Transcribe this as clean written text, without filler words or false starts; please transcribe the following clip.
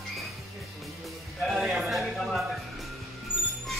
Cada día, me quitamos la.